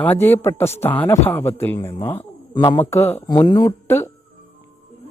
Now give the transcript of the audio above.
പരാജയപ്പെട്ട സ്ഥാനഭാവത്തിൽ നിന്ന് നമുക്ക് മുന്നോട്ട്.